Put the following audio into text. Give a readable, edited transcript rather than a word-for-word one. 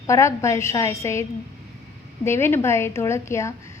પરાગભાઈ શાહ સહિત દેવેનભાઈ ધોળકિયા.